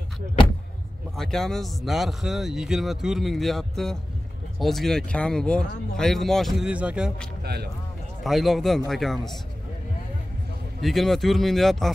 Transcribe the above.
Akamiz narxi 24 ming deyapti. Ozgina kami bor. Qayerda mashina dedingiz, aka? Tayloq. Tayloqdan akamiz. 24 ming deyapti.